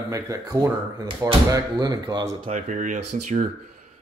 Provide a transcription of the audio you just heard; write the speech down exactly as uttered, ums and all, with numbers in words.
Make that corner in the far back linen closet type area, since you're